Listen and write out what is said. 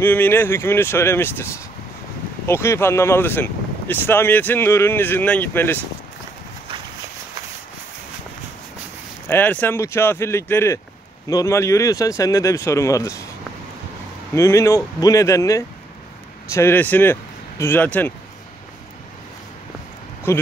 Mümine hükmünü söylemiştir. Okuyup anlamalısın. İslamiyet'in nurunun izinden gitmelisin. Eğer sen bu kafirlikleri normal görüyorsan sende de bir sorun vardır. Mümin bu nedenle çevresini düzelten,